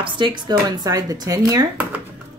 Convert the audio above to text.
Chopsticks go inside the tin here.